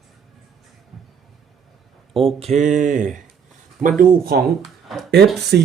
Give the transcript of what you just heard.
โอเค มาดูของ FC